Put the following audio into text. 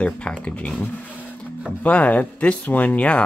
Their packaging. But this one, yeah,